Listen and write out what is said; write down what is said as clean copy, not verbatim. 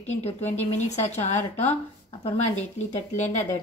15 to 20 minutes ஆச்சும் ஆறட்டும். அப்புறமா அந்த இட்லி தட்டுலேருந்து அதை.